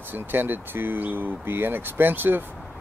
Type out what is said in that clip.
It's intended to be inexpensive.